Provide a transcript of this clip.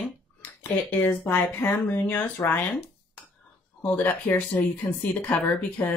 It is by Pam Munoz Ryan. Hold it up here so you can see the cover because